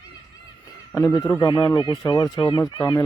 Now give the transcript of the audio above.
અને મિત્રો, ગામડા લોકો સવાર સવારમાં જ કામે.